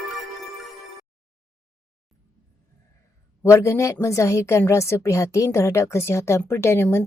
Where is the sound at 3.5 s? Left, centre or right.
Left.